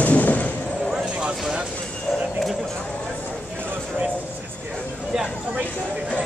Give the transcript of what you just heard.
Yeah, erase it.